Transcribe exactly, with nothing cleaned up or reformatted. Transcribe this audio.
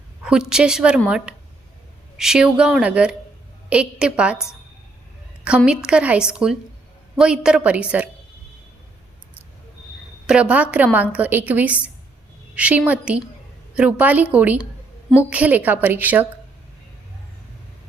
हुच्चेश्वर मठ, शिवगाव नगर एक ते पाच, खमितकर हायस्कूल व इतर परिसर. प्रभाग क्रमांक एकवीस, श्रीमती रुपाली कोळी, मुख्य लेखापरीक्षक.